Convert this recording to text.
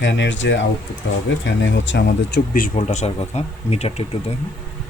ফ্যানের যে আউটপুটটা হবে, ফ্যানে হচ্ছে আমাদের 24 ভোল্ট আসার কথা। মিটারটা একটু দেখুন।